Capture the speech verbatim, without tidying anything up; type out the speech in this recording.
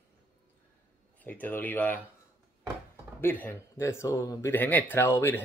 Aceite de oliva virgen, de eso, virgen extra o virgen.